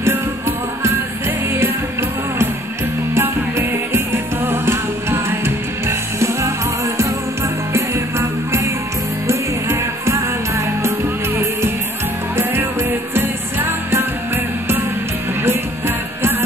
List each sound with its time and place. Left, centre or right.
3.2 s music: right
7.7 s music: right
13.1 s music: right
16.2 s music: right